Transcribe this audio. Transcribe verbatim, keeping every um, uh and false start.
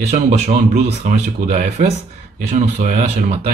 יש לנו בשעון בלוטות' חמש נקודה אפס, יש לנו סוללה של מאתיים.